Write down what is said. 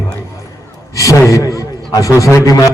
સહિત આ સોસાયટીમાં.